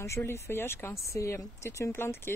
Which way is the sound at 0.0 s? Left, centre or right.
Left.